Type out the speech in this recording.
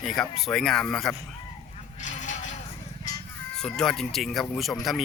นี่ครับสวยงามนะครับ สุดยอดจริง ๆ ครับคุณผู้ชมถ้ามี